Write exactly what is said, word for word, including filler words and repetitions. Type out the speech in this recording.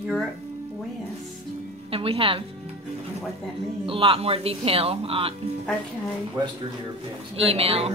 Europe West. And we have I don't know what that means. A lot more detail on Okay. Western European. Email.